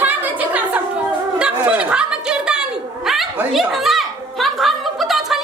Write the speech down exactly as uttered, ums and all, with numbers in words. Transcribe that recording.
दै छै एकरा सबके। देखथुन घर में किरदानी। हैं, की भेलै? हम घर में पुतोह छलियै।